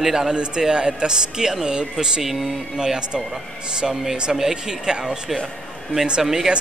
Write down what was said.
Lidt anderledes, det er, at der sker noget på scenen, når jeg står der, som jeg ikke helt kan afsløre, men som ikke er.